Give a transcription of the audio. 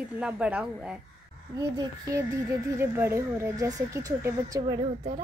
कितना बड़ा हुआ है। ये देखिए धीरे धीरे बड़े हो रहे हैं, जैसे कि छोटे बच्चे बड़े होते हैं ना।